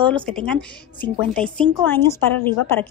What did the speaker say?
Todos los que tengan 55 años para arriba para que